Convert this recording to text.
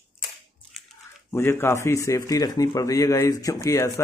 मुझे काफ़ी सेफ्टी रखनी पड़ रही है गाइस, क्योंकि ऐसा।